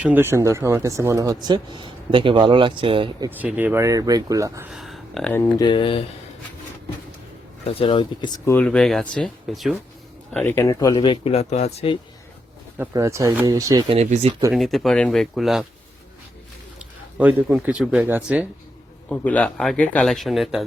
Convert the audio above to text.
সুন্দর সুন্দর আমার কাছে মনে হচ্ছে, দেখে ভালো লাগছে অ্যাকচুয়ালি এবারের ব্যাগগুলা। অ্যান্ড তাছাড়া ওইদিকে স্কুল ব্যাগ আছে কিছু, আর এখানে ট্রলি ব্যাগগুলা তো আছেই। আপনারা চাইলে এসে এখানে ভিজিট করে নিতে পারেন ব্যাগগুলা। ওই দেখুন কিছু ব্যাগ আছে, ওগুলা আগের কালেকশনের।